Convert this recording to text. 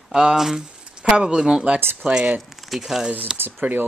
Probably won't let's play it because it's a pretty old.